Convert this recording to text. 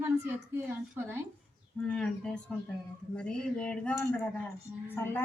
మన చేతికి అంటుకోదా? అంటేసుకుంటుంది మరి వేడిగా ఉంది కదా, చల్ల.